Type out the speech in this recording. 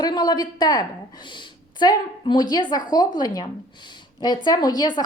Отримала від тебе. Це моє захоплення. Це моє.